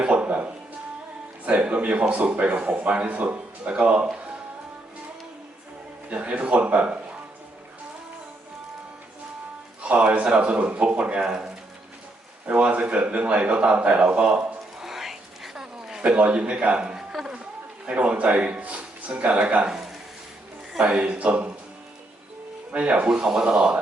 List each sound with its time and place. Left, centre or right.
0.0 s music: right
1.5 s a man's voice: right
6.1 s a man's voice: right
9.8 s a man's voice: right
12.5 s a man's voice: right
14.8 s a sound: centre
16.0 s a man's voice: right
17.1 s run: centre
17.8 s speech: right
19.6 s a man's voice: centre
22.7 s a man's voice: right
23.0 s speech: centre